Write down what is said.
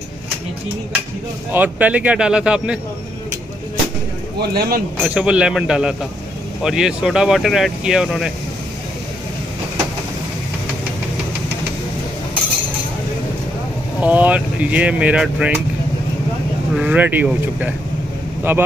ये चीनी का शीरा होता है। और पहले क्या डाला था आपने? वो लेमन। अच्छा, वो लेमन डाला था। और ये soda water add किया उन्होंने। और ये मेरा ड्रिंक रेडी हो चुका है। तो अब।